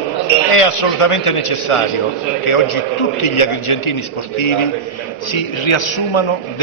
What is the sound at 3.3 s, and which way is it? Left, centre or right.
Speech, left.